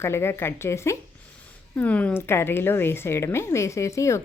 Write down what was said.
ముక్కలుగా కట్ చేసి కర్రీలో వేసేయడమే. వేసేసి.